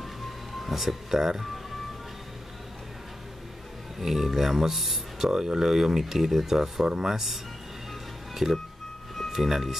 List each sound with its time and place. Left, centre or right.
0.6 s speech: centre
4.0 s speech: centre
5.3 s speech: centre
8.4 s speech: centre